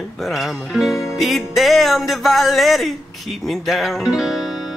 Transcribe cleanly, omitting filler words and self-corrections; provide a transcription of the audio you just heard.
But I'ma be damned if I let it keep me down.